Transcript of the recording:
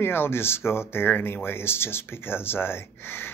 I'll just go out there anyways, just because I